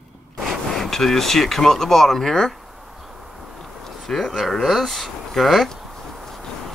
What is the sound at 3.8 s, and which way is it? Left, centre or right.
Speech, centre.